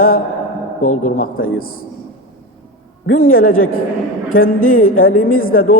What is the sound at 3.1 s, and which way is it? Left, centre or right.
A man's voice, left.